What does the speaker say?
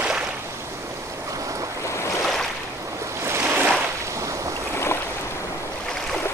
(no speech)